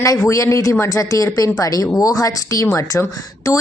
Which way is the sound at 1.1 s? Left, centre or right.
Left.